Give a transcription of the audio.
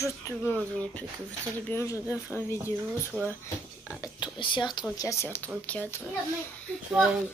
Bonjour tout le monde, j'espère que vous allez bien. Je vais faire une vidéo sur CR34, CR34.